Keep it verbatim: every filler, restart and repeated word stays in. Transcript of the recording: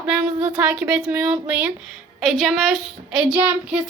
Hesaplarımızı da takip etmeyi unutmayın. Ecem Öz, Ecem.